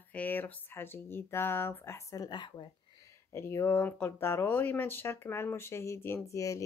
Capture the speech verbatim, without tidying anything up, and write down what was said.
خير وفي صحة جيدة وفي أحسن الأحوال. اليوم قلت ضروري ما نشارك مع المشاهدين ديالي.